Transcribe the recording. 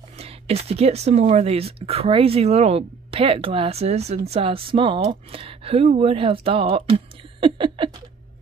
Is to get some more of these crazy little pet glasses in size small. Who would have thought?